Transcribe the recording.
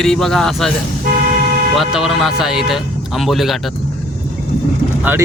तरी बघा, असं वातावरण असं आहे इथं आंबोली घाटात.